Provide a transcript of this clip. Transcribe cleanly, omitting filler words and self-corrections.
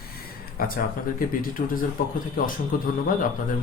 আচ্ছা, আপনাদেরকে বিডি টুডেজের পক্ষ থেকে অসংখ্য ধন্যবাদ। আপনাদের।